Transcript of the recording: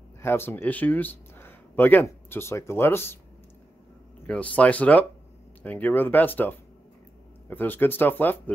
have some issues. But again, just like the lettuce, you're gonna slice it up and get rid of the bad stuff. If there's good stuff left,